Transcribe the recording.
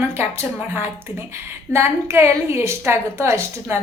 Capture ಮಾಡಿ ಹಾಕ್ತೀನಿ. ನನ್ನ ಕೈಯಲ್ಲಿ ಎಷ್ಟಾಗುತ್ತೋ ಅಷ್ಟು ನಾನು.